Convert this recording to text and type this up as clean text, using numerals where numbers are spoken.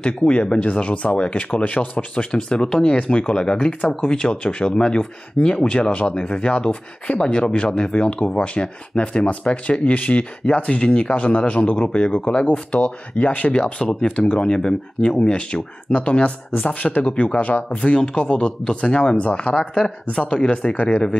Krytykuje, będzie zarzucało jakieś kolesiostwo czy coś w tym stylu. To nie jest mój kolega. Glik całkowicie odciął się od mediów, nie udziela żadnych wywiadów, chyba nie robi żadnych wyjątków właśnie w tym aspekcie. I jeśli jacyś dziennikarze należą do grupy jego kolegów, to ja siebie absolutnie w tym gronie bym nie umieścił. Natomiast zawsze tego piłkarza wyjątkowo doceniałem za charakter, za to, ile z tej kariery